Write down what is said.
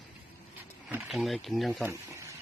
มักจั่งใดกินจั่งซั้น